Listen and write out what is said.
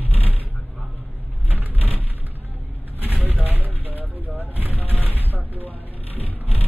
Bây giờ nó.